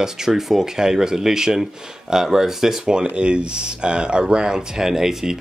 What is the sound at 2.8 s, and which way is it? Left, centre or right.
Speech, right.